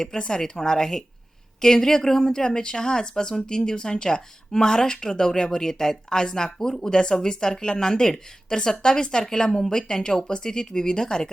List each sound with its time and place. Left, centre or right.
0.2 s a woman's voice: left